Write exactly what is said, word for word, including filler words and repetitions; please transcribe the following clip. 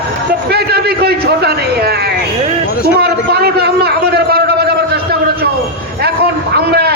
तो बेटा भी कोई छोटा नहीं है। তোমার বারোটা, আমরা আমাদের বারোটা বাজাবার চেষ্টা করেছো, এখন আমরা।